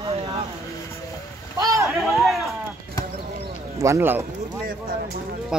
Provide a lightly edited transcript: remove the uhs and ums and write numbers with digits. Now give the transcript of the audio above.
1 love.